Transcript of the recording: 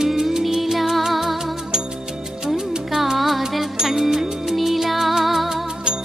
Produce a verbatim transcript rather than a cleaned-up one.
நிலா, உன் காதல் கண்ணிலா.